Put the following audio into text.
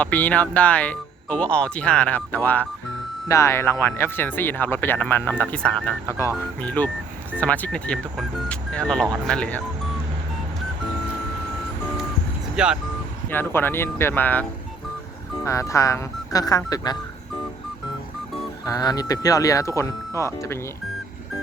ปีนี้นะครับได้ overall ที่ 5 นะครับ แต่ว่า ได้รางวัล efficiency นะครับรถประหยัดน้ำมันลำดับที่ 3 นะ แล้วก็มีรูปสมาชิกในทีมทุกคนเนี่ยหล่อๆทั้งนั้นเลยครับ สุดยอดนี่นะทุกคนอันนี้เดินมา ทางข้างๆตึกนะ นี่ตึกที่เราเรียนนะทุกคนก็จะเป็นอย่างนี้